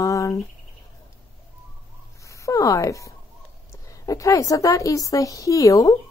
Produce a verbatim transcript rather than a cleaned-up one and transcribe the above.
One, five. Okay, so that is the heel.